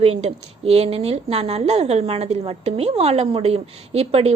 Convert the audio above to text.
வேண்டும். ஏனெனில் நான் நல்லவர்கள் மனதில் மட்டுமே வாழ முடியும். இப்படி.